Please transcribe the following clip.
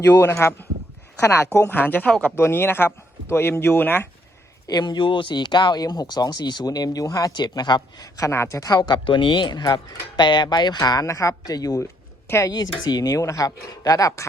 MU นะครับ ขนาดโค้งผานจะเท่ากับตัวนี้นะครับ ตัว MU นะ MU 49 M 6240 MU 57นะครับ ขนาดจะเท่ากับตัวนี้นะครับ แต่ใบผานนะครับจะอยู่แค่ 24 นิ้วนะครับ ระดับขา